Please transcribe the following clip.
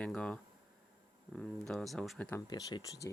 Do załóżmy tam pierwszej 30.